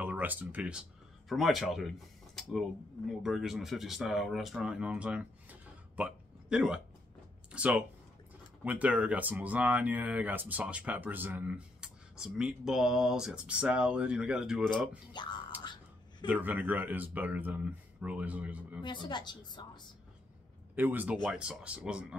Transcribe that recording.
The rest in peace. For my childhood. Little burgers in a 50 style restaurant, you know what I'm saying? But anyway, so went there, got some lasagna, got some sausage peppers and some meatballs, got some salad, you know, got to do it up. Yeah. Their vinaigrette is better than Rully's. We also got cheese sauce. It was the white sauce. It wasn't.